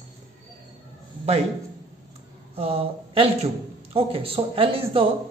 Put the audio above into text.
By L cube. Okay, so L is the